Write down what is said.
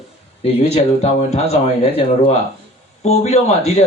ဒီရွေးချယ်လို့တာဝန်ထမ်းဆောင်ရင်လည်း ကျွန်တော်တို့က ပိုပြီးတော့မှ ဒီထက်